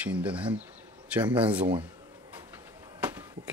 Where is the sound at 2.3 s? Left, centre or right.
Centre.